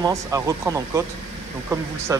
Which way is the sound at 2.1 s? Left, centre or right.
Centre.